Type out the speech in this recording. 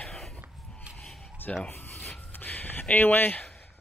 So, anyway,